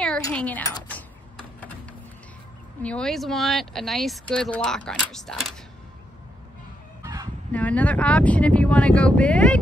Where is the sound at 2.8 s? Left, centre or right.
Centre.